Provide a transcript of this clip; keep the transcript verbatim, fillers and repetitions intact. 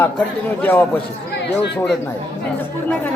Continue देवापाशी, देव सोडत नाही. त्यांचं पूर्ण.